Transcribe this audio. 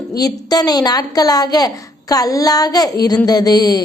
இத்தனை நாட்களாக கல்லாக இருந்தது.